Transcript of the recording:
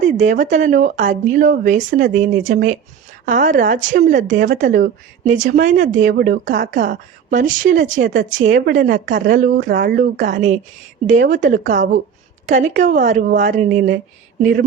దేవతలను అగ్నిలో వేసినది నిజమే. ఆ రాజ్యముల దేవతలు నిజమైన దేవుడు కాక మనుష్యుల చేత చేయబడిన కర్రలు రాళ్ళు గాని దేవతలు కావు. కనుక వారు వారిని.